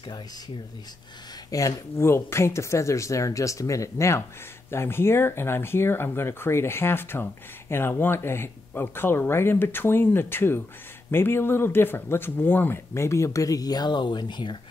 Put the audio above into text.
Guys here, these. And we'll paint the feathers there in just a minute. Now, I'm here and I'm here. I'm going to create a halftone, and I want a color right in between the two. Maybe a little different. Let's warm it. Maybe a bit of yellow in here.